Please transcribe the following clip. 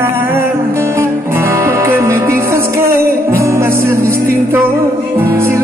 Porque me dices que va a ser distinto. Si